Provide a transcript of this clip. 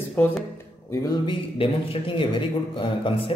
This project we will be demonstrating a very good concept.